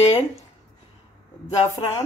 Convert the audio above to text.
जाफरान।